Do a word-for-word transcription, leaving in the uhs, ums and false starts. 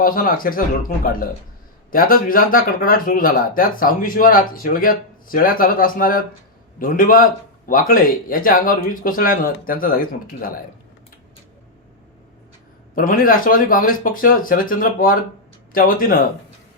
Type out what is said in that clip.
पावसानं अक्षरशः झोडपून काढलं. त्यातच विजांचा कडकडाट सुरू झाला. त्यात सावंगी शिवारात शेळग्या शेळ्या चारत असणाऱ्या धोंडीबा वाकळे याच्या अंगावर वीज कोसळल्यानं त्यांचा जागीच मृत्यू झाला आहे. परभणी राष्ट्रवादी काँग्रेस पक्ष शरदचंद्र पवारच्या वतीनं.